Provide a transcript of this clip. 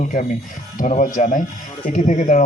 আমি ধন্যবাদ জানাই। এটি থেকে তারা।